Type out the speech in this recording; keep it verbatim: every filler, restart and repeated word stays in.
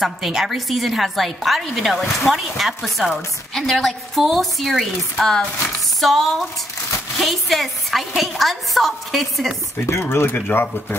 Something. Every season has like, I don't even know, like twenty episodes. And they're like full series of solved cases. I hate unsolved cases. They do a really good job with their